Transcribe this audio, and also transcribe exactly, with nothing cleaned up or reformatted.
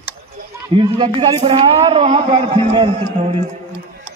फिर से शक्तिशाली प्रहार वहां पर फिंगर से थोड़ी।